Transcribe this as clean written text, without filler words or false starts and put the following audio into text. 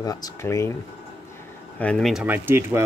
That's clean. In the meantime, I did